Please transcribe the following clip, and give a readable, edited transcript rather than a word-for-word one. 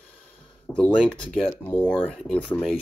The link to get more information.